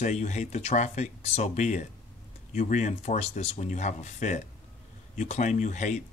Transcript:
Say you hate the traffic, so be it. You reinforce this when you have a fit. You claim you hate